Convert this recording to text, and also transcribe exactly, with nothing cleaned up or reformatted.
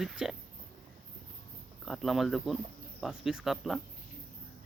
দিচ্ছে। কাতলা মাছ দেখুন, পাঁচ পিস কাতলা।